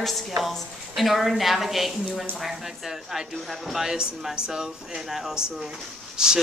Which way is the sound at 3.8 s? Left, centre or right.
Centre.